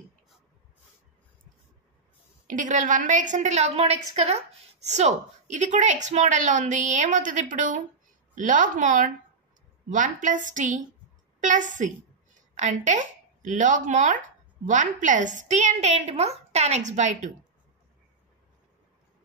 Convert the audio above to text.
Integral 1 by x అంటే log mode X కదా. So ఇది కూడా ఎక్స్ మోడల్లో ఉంది. ఏమవుతుంది ఇప్పుడు? Log mod 1 plus t plus c అంటే log mod 1 plus t అంటే ఏంటి మా? Tan x by 2.